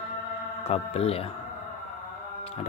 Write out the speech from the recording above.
kabel ya. Ada.